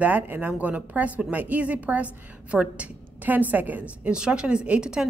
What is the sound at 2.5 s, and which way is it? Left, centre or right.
Speech, centre.